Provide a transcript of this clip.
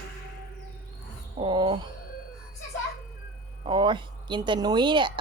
โอ้ โอ้ยกินแต่นุ้ยเนี่ย